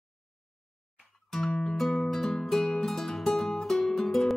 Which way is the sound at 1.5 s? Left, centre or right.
Centre.